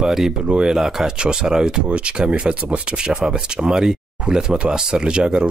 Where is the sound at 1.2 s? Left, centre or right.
Right.